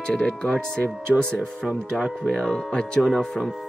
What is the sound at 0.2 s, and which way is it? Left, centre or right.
Speech, left.